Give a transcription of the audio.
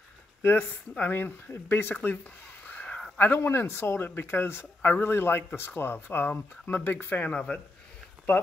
This, I mean, basically, I don't want to insult it because I really like this glove. I'm a big fan of it. But